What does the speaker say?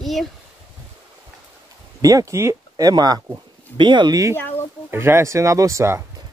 Bem aqui é Marco. Bem ali já é Senador Sá.